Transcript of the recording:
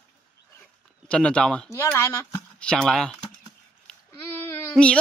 真的招吗？你要来吗？想来啊。嗯。你都。